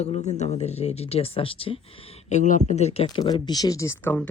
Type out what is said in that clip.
এগুলো কিন্তু আমাদের রেডি ড্রেস আসছে। এগুলো আপনাদেরকে একেবারে বিশেষ ডিসকাউন্ট।